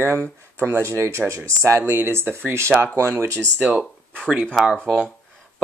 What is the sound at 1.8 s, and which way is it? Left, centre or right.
Speech, right.